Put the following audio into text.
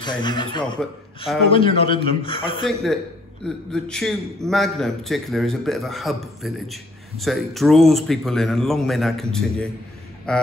As well, but well, when you're not in them. I think that the Chew Magna in particular is a bit of a hub village, so it draws people in, and long may that continue.